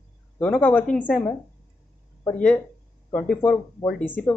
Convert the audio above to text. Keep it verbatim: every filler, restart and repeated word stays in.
दोनों का working same है, पर ये twenty four volt D C पे।